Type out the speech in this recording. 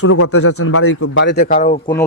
শুরু করতে চাচ্ছেন, বাড়িতে কারো কোনো।